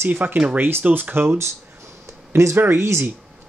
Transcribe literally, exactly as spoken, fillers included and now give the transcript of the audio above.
See if I can erase those codes, and it's very easy.